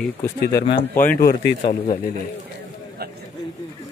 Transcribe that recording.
ही कुस्ती दरम्यान पॉईंटवरती चालू झालेली आहे.